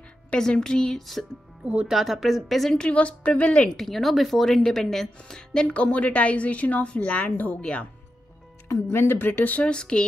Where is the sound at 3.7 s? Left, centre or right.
Centre; by 7.9 s left.